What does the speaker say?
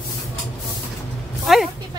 Ay!